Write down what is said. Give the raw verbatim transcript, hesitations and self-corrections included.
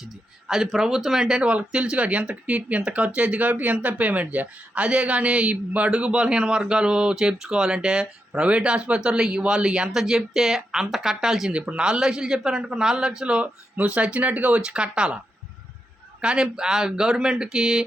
అది ప్రభుత్వం ఏంటంటే వాళ్ళకి తెలుసు కాబట్టి ఎంత ట్రీట్మెంట్ ఎంత ఖర్చు అవుద్ది కాబట్టి ఎంత పేమెంట్ చేయాలి. అదే కానీ ఈ బడుగు బలహీన వర్గాలు చేయించుకోవాలంటే ప్రైవేట్ ఆసుపత్రుల్లో వాళ్ళు ఎంత చెప్తే అంత కట్టాల్సింది. ఇప్పుడు నాలుగు లక్షలు చెప్పారనుకో, నాలుగు లక్షలు నువ్వు చచ్చినట్టుగా వచ్చి కట్టాలి. కానీ ఆ గవర్నమెంట్కి.